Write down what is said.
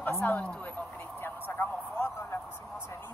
Pasado estuve con Cristian, nos sacamos fotos, las pusimos en